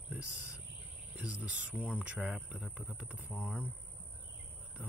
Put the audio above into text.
This is the swarm trap that I put up at the farm. The